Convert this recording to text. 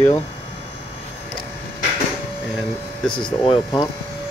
And this is the oil pump.